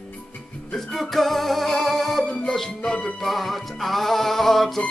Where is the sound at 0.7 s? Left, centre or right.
Centre.